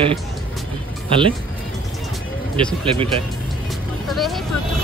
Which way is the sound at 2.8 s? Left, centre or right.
Centre.